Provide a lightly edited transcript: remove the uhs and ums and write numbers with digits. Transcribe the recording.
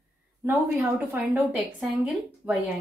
Now we have to find out x angle, y angle.